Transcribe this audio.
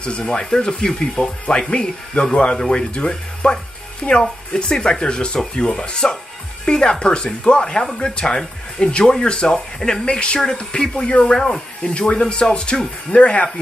In life. There's a few people like me, they'll go out of their way to do it, but you know, it seems like there's just so few of us. So be that person. Go out, have a good time, enjoy yourself, and then make sure that the people you're around enjoy themselves too. And they're happy.